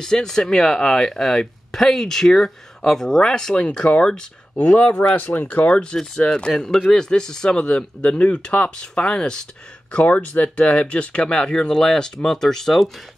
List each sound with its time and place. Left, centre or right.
0.0 s speech: centre
9.9 s speech: left; by 12.9 s centre